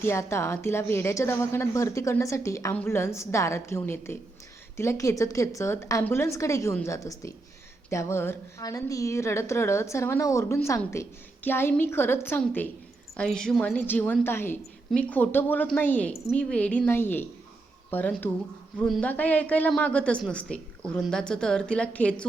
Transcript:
ती आता तिला वेड्याच्या दवाखान्यात भरती करण्यासाठी ॲम्ब्युलन्स दारात घेऊन येते. तिला खेचत खेचत ॲम्ब्युलन्सकडे घेऊन जात असते. त्यावर आनंदी रडत रडत सर्वांना ओरडून सांगते की आई, मी खरंच सांगते, अंशुमन जिवंत आहे, मी खोटं बोलत नाही आहे, मी वेडी नाही आहे. परंतु वृंदा काही ऐकायला मागतच नसते. वृंदाचं तर तिला खेचून.